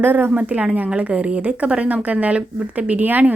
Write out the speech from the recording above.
റഹ്മത്തിലാണ് ഞങ്ങൾ കയറിയത്. ഒക്കെ പറയും നമുക്ക് എന്തായാലും ഇവിടുത്തെ ബിരിയാണി.